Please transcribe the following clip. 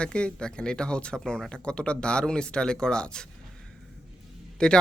থাকে। দেখেন এটা হচ্ছে আপনার ওড়নাটা কতটা দারুণ স্টাইলে করা আছে। তো এটা।